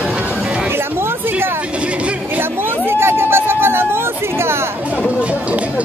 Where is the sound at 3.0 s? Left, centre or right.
Right.